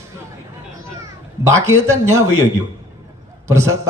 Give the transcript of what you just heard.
બાકી હતા ને ત્યાં વયો ગયો પ્રસાદ.